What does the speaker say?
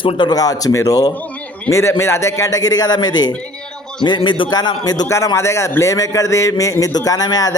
చేసుకుంటారు కావచ్చు మీరు. మీరు అదే కేటగిరీ కదా మీది. మీ దుకాణం అదే కదా. బ్లేమ్ ఎక్కడిది? మీ దుకాణమే అదే.